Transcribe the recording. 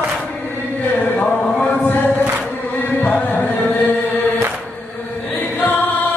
के गम से पहले।